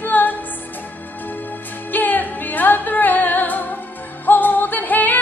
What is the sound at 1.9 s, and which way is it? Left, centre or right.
Music, left.